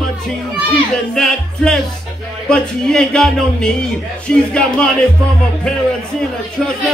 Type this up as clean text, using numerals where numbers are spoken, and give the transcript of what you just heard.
She's an actress, but she ain't got no need. She's got money from her parents in a trust.